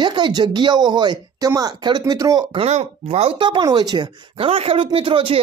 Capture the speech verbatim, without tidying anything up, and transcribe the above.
જે કંઈ જગ્યાઓ હોય તેમાં ખેડૂત મિત્રો ઘણા વાવતા પણ હોય છે. ઘણા ખેડૂત મિત્રો છે.